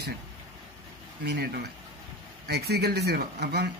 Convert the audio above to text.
മെയിനായിട്ടുള്ള X equal to 0. അപ്പം.